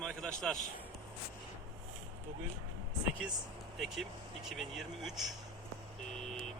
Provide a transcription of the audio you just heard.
Arkadaşlar, bugün 8 Ekim 2023.